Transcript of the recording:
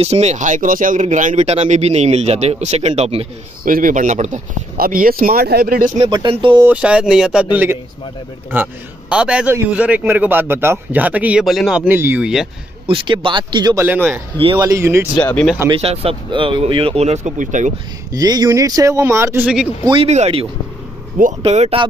इसमें high cross या अगर ग्रैंड विटारा में भी नहीं मिल जाते, सेकंड टॉप में उसमें भी पढ़ना पड़ता है। अब ये स्मार्ट हाइब्रिड, इसमें बटन तो शायद नहीं आता तो, लेकिन स्मार्ट हाइब्रिड। हाँ, अब as a user एक मेरे को बात बताओ, जहाँ तक ये बलेनो आपने ली हुई है, उसके बाद की जो बलेनो है, ये वाले यूनिट्स जो है, अभी मैं हमेशा सब ओनर्स को पूछता हूँ, ये यूनिट्स है वो मारुति सुजुकी की कोई भी गाड़ी हो, वो टोयोटा।